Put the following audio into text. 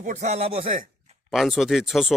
ફૂટ લાંબો છે. 500થી 600.